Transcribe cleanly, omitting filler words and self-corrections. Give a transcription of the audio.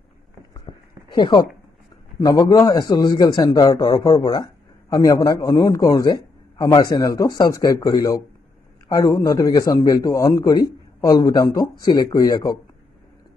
শেষত নৱগ্ৰহ এষ্ট্ৰলজিকেল চেণ্টাৰৰ তৰফৰ পৰা আমি আপোনাক অনুৰোধ কৰোঁ যে আমাৰ চেনেলটো ছাবস্ক্ৰাইব কৰি লওক আৰু ন'টিফিকেশ্যন বেলটো অন কৰি অল বুটামটো চিলেক্ট কৰি ৰাখক।